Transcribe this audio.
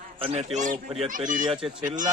અને તેઓ ફરિયાદ કરી રહ્યા છે. છેલ્લા